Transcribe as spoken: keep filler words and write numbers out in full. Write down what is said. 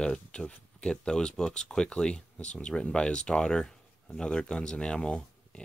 To, to get those books quickly. This one's written by his daughter, another Guns and Ammo.